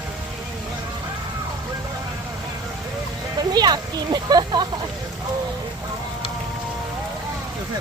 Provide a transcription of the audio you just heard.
มันไม่อยากกิน